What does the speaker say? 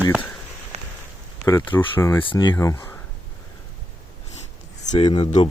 Лід притрушений снігом. Це і недобре.